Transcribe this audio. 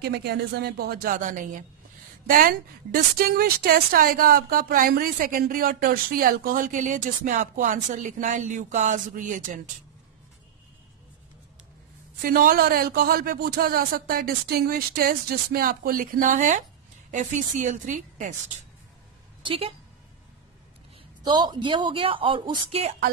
के मैकेनिज्म है, बहुत ज्यादा नहीं है। Then distinguish test आएगा आपका प्राइमरी, सेकेंडरी और टर्शरी अल्कोहल के लिए, जिसमें आपको आंसर लिखना है Lucas reagent. Phenol और अल्कोहल पे पूछा जा सकता है डिस्टिंग्विश टेस्ट, जिसमें आपको लिखना है FeCl3 test. ठीक है, तो ये हो गया। और उसके